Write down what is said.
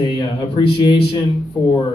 Appreciation for